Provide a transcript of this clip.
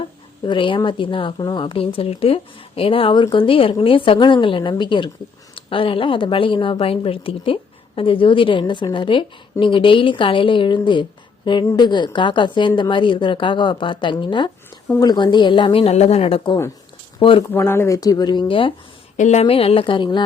இவரை ஏமாற்றி தான் ஆகணும் அப்படின்னு சொல்லிட்டு, ஏன்னா அவருக்கு வந்து ஏற்கனவே சகுனங்களில் நம்பிக்கை இருக்குது. அதனால் அதை பலகீனமாக பயன்படுத்திக்கிட்டு அந்த ஜோதிடர் என்ன சொன்னார், நீங்கள் டெய்லி காலையில் எழுந்து 2 காக்கா சேர்ந்த மாதிரி இருக்கிற காக்காவை பார்த்தாங்கன்னா உங்களுக்கு வந்து எல்லாமே நல்லதாக நடக்கும், போருக்கு போனாலும் வெற்றி பெறுவீங்க, எல்லாமே நல்ல காரியங்களாக.